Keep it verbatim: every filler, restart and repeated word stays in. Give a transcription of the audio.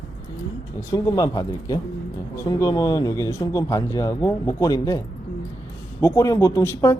네. 예, 순금만 봐드릴게요. 음. 예, 순금은 여기 순금 반지하고 목걸이인데 음. 목걸이는 보통 십팔.